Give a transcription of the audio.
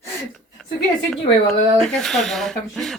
Софія сьогодні вивалила, але я сказала, там 6.